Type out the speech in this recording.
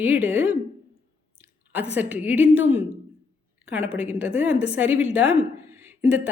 வீடு அது சற்று இடிந்தும் காணப்படுகின்றது. அந்த சரிவில்தான் இந்த.